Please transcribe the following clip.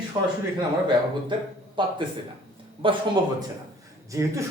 সরাসরি এখানে আমরা ব্যবহার করতে পারতেছি না বা সম্ভব হচ্ছে না। যেহেতু।